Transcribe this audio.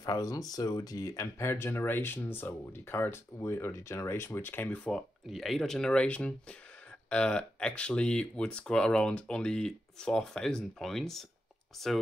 So the Ampere generation, so the card or the generation which came before the Ada generation, actually would score around only 4,000 points. So